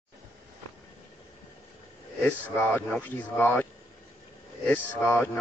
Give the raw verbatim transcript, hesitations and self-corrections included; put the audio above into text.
S. S.